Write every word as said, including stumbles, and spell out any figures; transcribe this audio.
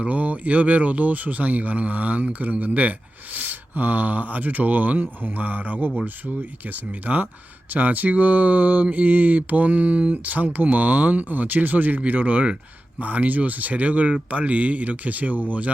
여배로도 수상이 가능한 그런 건데 어, 아주 좋은 홍화라고 볼 수 있겠습니다. 자, 지금 이 본 상품은 어, 질소질 비료를 많이 주어서 세력을 빨리 이렇게 세우고자.